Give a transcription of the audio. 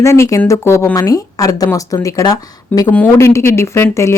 నీకు ఎందుకు కోపం అని అర్థం వస్తుంది. ఇక్కడ మీకు మూడింటికి డిఫరెంట్.